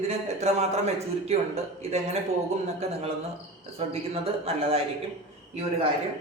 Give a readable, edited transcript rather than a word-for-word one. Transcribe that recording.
ഇതിന് എത്രമാത്രം മെച്യൂരിറ്റി ഉണ്ട്, ഇതെങ്ങനെ പോകും എന്നൊക്കെ നിങ്ങളൊന്ന് ശ്രദ്ധിക്കുന്നത് നല്ലതായിരിക്കും ഈ ഒരു കാര്യം.